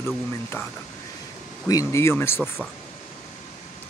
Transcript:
Documentata. Quindi io mi sto a fare.